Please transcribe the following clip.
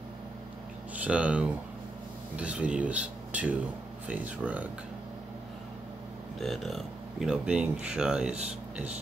So this video is to FaZe Rug that you know, being shy is